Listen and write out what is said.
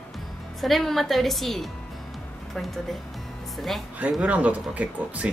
それもまた嬉しいポイントですね。ハイブランドとか結構つい